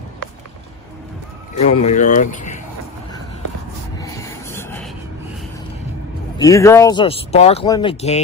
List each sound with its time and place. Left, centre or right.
1.6 s speech: centre
4.0 s a sound: centre
6.3 s speech: centre